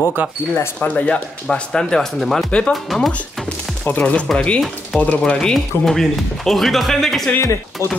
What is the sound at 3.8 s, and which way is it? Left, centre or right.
Speech, left.